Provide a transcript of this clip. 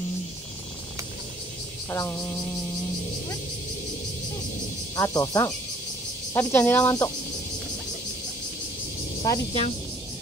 カラン。あと3。サビちゃん狙わんと。サビちゃん。